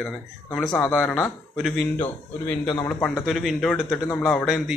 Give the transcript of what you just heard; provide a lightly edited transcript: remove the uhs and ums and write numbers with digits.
വരുന്നത്. നമ്മൾ സാധാരണ ഒരു വിൻഡോ നമ്മൾ പണ്ടത്തെ ഒരു വിൻഡോ എടുത്തിട്ട് നമ്മൾ അവിടെ എന്ത്